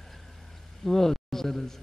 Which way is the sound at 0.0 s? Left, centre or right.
Centre.